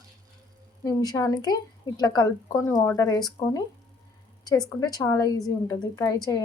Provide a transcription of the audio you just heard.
నిమిషానికి ఇట్లా కలుపుకొని వాటర్ వేసుకొని చేసుకుంటే చాలా ఈజీ ఉంటుంది. ట్రై చేయండి.